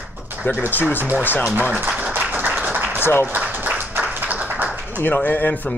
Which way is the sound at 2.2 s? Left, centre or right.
Right.